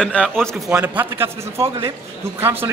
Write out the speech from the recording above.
Oldschool-Freunde. Patrick hat es ein bisschen vorgelebt. Du kamst noch nicht.